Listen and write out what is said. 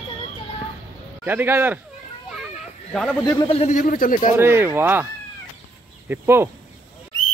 क्या दिखा इधर? जाला को देख लो पहले, जल्दी देख लो, चलने। अरे वाह, हिप्पो।